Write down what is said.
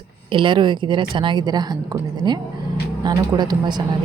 ಎಲ್ಲರೂ ಹೇಗಿದ್ದೀರಾ? ಚೆನ್ನಾಗಿದ್ದೀರಾ ಅಂದ್ಕೊಂಡಿದ್ದೀನಿ. ನಾನು ಕೂಡ ತುಂಬ ಚೆನ್ನಾಗಿದ್ದೀನಿ.